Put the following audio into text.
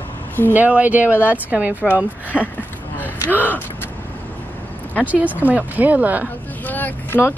No idea where that's coming from. Actually, it's coming up here, look. How's it look? Not